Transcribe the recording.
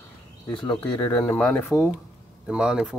It's located in the manifold. The manifold.